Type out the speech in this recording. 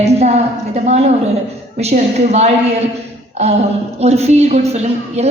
எல்லா விதமான ஒரு விஷயம் இருக்குது. வாழ்வியல், ஒரு feel good film.